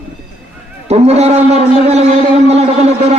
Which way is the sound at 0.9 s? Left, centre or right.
Right.